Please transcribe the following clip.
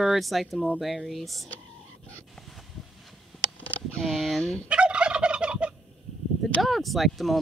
Birds like the mulberries. And the dogs like the mulberries.